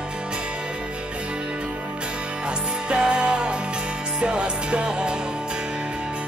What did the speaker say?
Оставь, все оставь.